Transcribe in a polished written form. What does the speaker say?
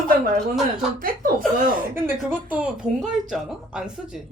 백 말고는 전 백도 없어요. 근데 그것도 본가 있지 않아? 안 쓰지?